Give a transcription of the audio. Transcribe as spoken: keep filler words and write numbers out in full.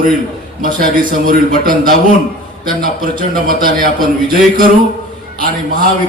मशाली समोरील बटन दाबून त्यांना प्रचंड मताने आपण विजयी करू आणि महाविकास.